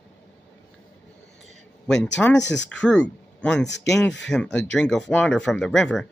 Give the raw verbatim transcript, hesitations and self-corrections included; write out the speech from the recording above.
When Thomas's crew once gave him a drink of water from the river,